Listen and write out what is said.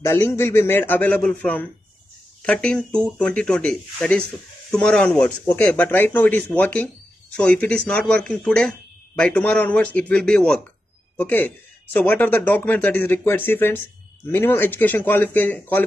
The link will be made available from 13 to 2020, that is tomorrow onwards. Okay, but right now it is working. So if it is not working today, by tomorrow onwards it will be work. Okay, so what are the documents that is required? See friends, minimum education qualification.